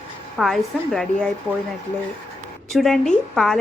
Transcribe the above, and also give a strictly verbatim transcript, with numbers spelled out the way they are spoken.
పాయసం ready అయిపోయినట్లే. చూడండి, పాలు.